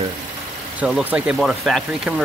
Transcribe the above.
So it looks like they bought a factory converter.